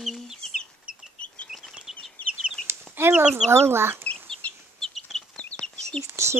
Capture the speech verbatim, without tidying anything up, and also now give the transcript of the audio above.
I love Lola. She's cute.